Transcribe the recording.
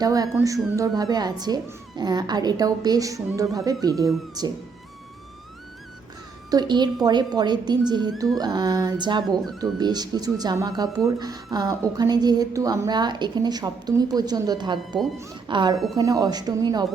এটাও এখন সুন্দরভাবে আছে, আর এটাও বেশ সুন্দরভাবে বেড়ে উঠছে। তো এরপরে পরের দিন যেহেতু যাব, তো বেশ কিছু জামা কাপড় ওখানে যেহেতু আমরা এখানে সপ্তমী পর্যন্ত থাকবো, আর ওখানে অষ্টমী নবমী।